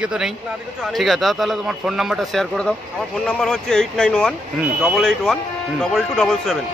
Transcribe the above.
তো নেই। ঠিক আছে দাদা, তাহলে তোমার ফোন নাম্বারটা শেয়ার করে দাও। আমার ফোন নাম্বার হচ্ছে 891 881 2277।